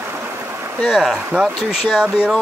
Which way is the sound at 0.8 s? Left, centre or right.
Centre.